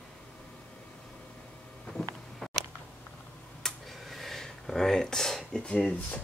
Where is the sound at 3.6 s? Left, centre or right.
Centre.